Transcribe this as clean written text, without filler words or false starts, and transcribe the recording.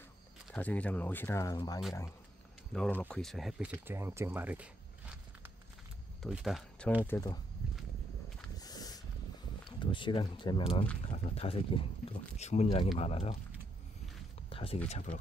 다슬기 잡는 옷이랑 망이랑 널어놓고 있어요. 햇빛이 쨍쨍 마르게. 또 이따 저녁 때도 또 시간 되면은 가서 다슬기 또 주문량이 많아서 다슬기 잡으러.